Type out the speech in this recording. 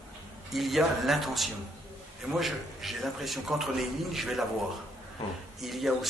Il y a l'intention. Et moi, j'ai l'impression qu'entre les lignes, je vais la voir. Il y a aussi